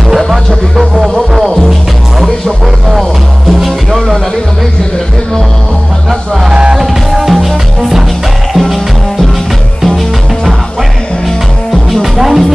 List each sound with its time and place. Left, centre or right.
0.7 s music: centre
6.0 s music: centre
6.5 s music: centre
6.8 s music: centre
11.9 s music: centre